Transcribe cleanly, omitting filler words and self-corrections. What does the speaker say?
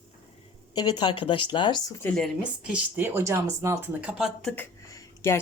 Evet arkadaşlar, suflelerimiz pişti. Ocağımızın altını kapattık.